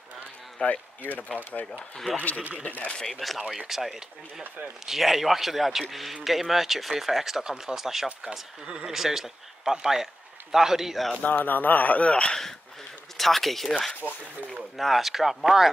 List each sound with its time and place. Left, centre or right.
0.6 s speech: left
1.0 s speech: left
1.7 s speech: centre
2.9 s speech: centre
3.3 s speech: centre
11.2 s speech: left
13.2 s speech: centre
14.8 s speech: centre